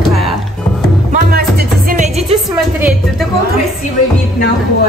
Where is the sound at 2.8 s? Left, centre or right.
Centre.